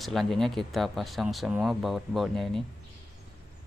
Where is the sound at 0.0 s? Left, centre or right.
Centre.